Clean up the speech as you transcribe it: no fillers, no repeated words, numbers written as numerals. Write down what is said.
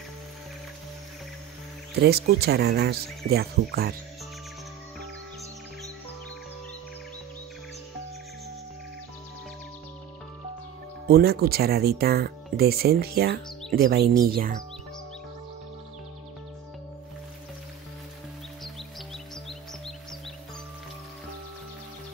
3 cucharadas de azúcar. Una cucharadita de esencia de vainilla.